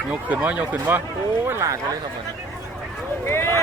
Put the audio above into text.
ยกขึ้นว่ายกขึ้นว่าโอ้ยลากไปเลยครับวันนี้